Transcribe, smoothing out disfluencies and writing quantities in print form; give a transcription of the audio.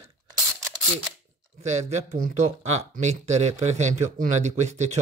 che serve appunto a mettere per esempio una di queste.